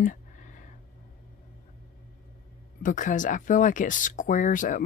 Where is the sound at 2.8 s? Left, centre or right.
Left.